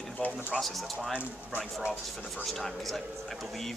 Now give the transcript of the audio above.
Involved in the process. That's why I'm running for office for the first time, because I believe.